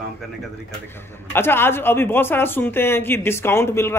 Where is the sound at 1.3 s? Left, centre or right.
Centre.